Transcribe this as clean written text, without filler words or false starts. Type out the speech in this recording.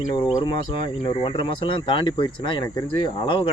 இன்னொரு ஒரு மாதம், இன்னொரு 1.5 மாதம்லாம் தாண்டி போயிடுச்சுன்னா எனக்கு தெரிஞ்சு அளவு.